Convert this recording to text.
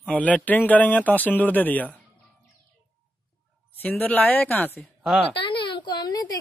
और लेटरिन करेंगे तो सिंदूर दे दिया। सिंदूर लाया है कहाँ से? हाँ। पता नहीं हमको, हमने।